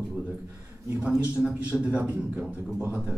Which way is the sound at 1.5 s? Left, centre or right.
Centre.